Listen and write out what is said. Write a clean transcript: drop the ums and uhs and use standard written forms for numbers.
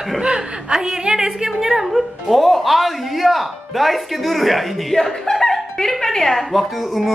Akhirnya Daisuke punya rambut. Oh, iya. Daisuke dulu ya ini. Iya kan? Mirip kan ya? Waktu umur.